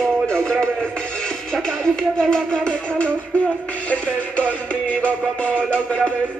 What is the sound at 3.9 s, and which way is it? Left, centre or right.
Music, left.